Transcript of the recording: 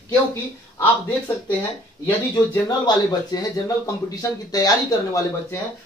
क्योंकि आप देख सकते हैं यदि जो जनरल वाले बच्चे हैं, जनरल कंपटीशन की तैयारी करने वाले बच्चे हैं,